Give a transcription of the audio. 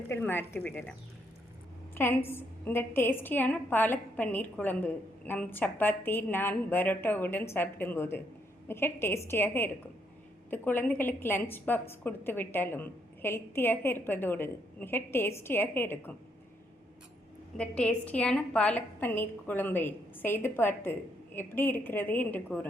மாற்றி விடலாம். ஃப்ரெண்ட்ஸ், இந்த டேஸ்டியான பாலக் பன்னீர் குழம்பு நம் சப்பாத்தி, நான், பரோட்டாவுடன் சாப்பிடும்போது மிக டேஸ்டியாக இருக்கும். இது குழந்தைகளுக்கு லஞ்ச் பாக்ஸ் கொடுத்து விட்டாலும் ஹெல்த்தியாக இருப்பதோடு மிக டேஸ்டியாக இருக்கும். இந்த டேஸ்டியான பாலக் பன்னீர் குழம்பை செய்து பார்த்து எப்படி இருக்கிறது என்று கூறுங்கள்.